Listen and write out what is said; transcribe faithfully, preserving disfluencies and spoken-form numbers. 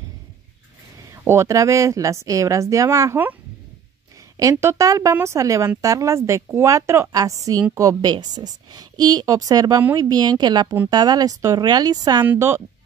Otra vez las hebras de abajo. En total vamos a levantarlas de cuatro a cinco veces. Y observa muy bien que la puntada la estoy realizando.